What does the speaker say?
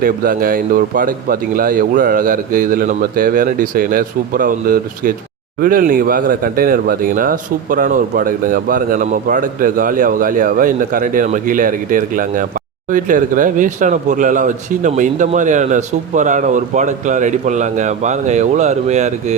Tape தாங்க. இந்த ஒரு ப்ராடக்ட் பார்த்தீங்களா எவ்வளோ அழகாக இருக்குது. இதில் நம்ம தேவையான டிசைனை சூப்பராக வந்து ஸ்கெட்ச். வீடியோவில் நீங்கள் பார்க்குற கண்டெய்னர் பார்த்தீங்கன்னா சூப்பரான ஒரு ப்ராடக்ட்டுங்க. பாருங்கள், நம்ம ப்ராடக்ட்டு காலியாக காலியாக இந்த கரண்டியை நம்ம கீழே இறக்கிட்டே இருக்கலாங்க. வீட்டில் இருக்கிற வேஸ்ட்டான பொருளெல்லாம் வச்சு நம்ம இந்த மாதிரியான சூப்பரான ஒரு ப்ராடக்ட்லாம் ரெடி பண்ணலாங்க. பாருங்கள் எவ்வளோ அருமையாக இருக்குது.